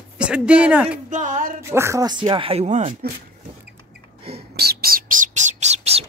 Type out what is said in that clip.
يسعد دينك. واخرس يا حيوان. بس بس بس بس بس بس.